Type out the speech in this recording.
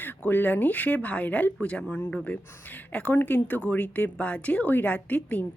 কল্যাণী সে viral পূজা মণ্ডপে। এখন কিন্তু ঘড়িতে বাজে ওই রাত্রি 3।